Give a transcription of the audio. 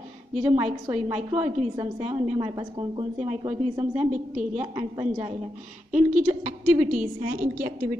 ये जो micro organisms हैं उनमें हमारे पास कौन कौन से माइक्रो ऑर्गेनिजम्स हैं, bacteria and fungi है। इनकी जो एक्टिविटीज़ हैं, इनकी एक्टिविटी।